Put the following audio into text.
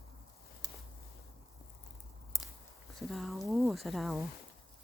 สะเดาสะเดา